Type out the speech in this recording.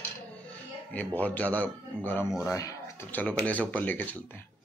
ये बहुत ज़्यादा गर्म हो रहा है, तो चलो पहले इसे ऊपर लेके चलते हैं।